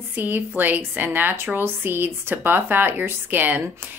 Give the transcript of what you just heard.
C flakes and natural seeds to buff out your skin.